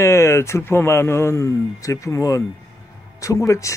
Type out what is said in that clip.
출품하는 제품은